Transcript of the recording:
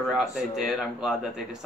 Route they did. I'm glad that they decided.